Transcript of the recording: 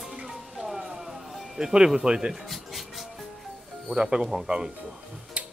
トリュフ添えて。これ朝ごはん買うんですよ。